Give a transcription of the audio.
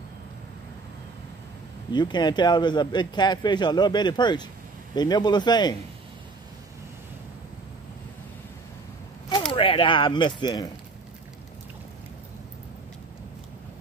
You can't tell if it's a big catfish or a little bitty perch. They nibble the same. Red eye missed him.